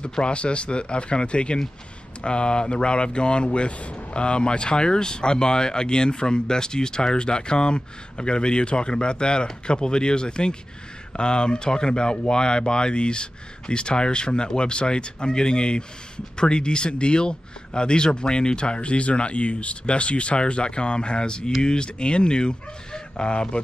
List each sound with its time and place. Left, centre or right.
0.2 s speech: left